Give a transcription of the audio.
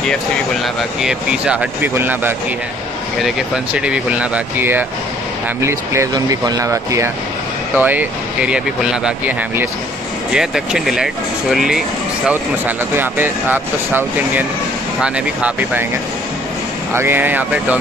KFC भी खुलना बाकी है, पिज़्ज़ा हट भी खुलना बाकी है, ये देखिए फन सिटी भी खुलना बाकी है, हैमलीज प्ले जोन भी खोलना बाकी है, टॉय एरिया भी खुलना बाकी है हैमलीज। ये दक्षिण डिलाइट सोनली साउथ मसाला, तो यहाँ पे आप तो साउथ इंडियन खाने भी खा भी पाएंगे। आगे हैं यहाँ पे।